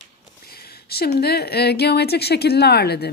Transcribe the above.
Şimdi geometrik şekillerle.